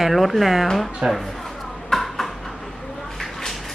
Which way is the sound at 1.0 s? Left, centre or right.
Right.